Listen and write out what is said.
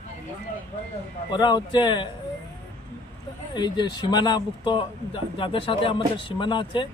ওরা হচ্ছে এই যে সীমানাভুক্ত, যাদের সাথে আমাদের সীমানা আছে।